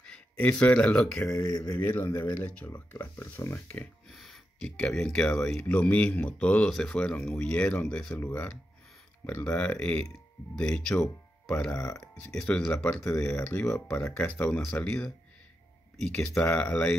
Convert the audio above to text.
Eso era lo que debieron de haber hecho las personas que habían quedado ahí. Lo mismo, todos se fueron, huyeron de ese lugar, ¿verdad? De hecho, esto es la parte de arriba, para acá está una salida y que está al aire.